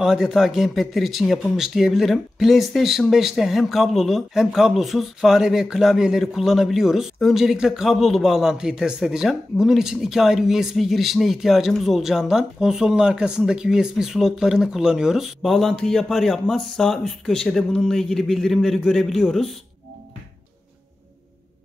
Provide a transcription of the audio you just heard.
Adeta gamepad'ler için yapılmış diyebilirim. PlayStation 5'te hem kablolu hem kablosuz fare ve klavyeleri kullanabiliyoruz. Öncelikle kablolu bağlantıyı test edeceğim. Bunun için iki ayrı USB girişine ihtiyacımız olacağından konsolun arkasındaki USB slotlarını kullanıyoruz. Bağlantıyı yapar yapmaz sağ üst köşede bununla ilgili bildirimleri görebiliyoruz.